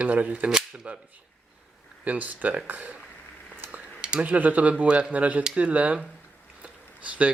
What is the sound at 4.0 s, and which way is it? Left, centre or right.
Speech, right.